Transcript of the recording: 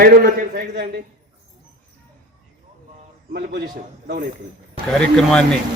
పైన ఉన్న సైడ్ అండి, మళ్ళీ పొజిషన్ డౌన్ అయిపోయింది. కార్యక్రమాన్ని.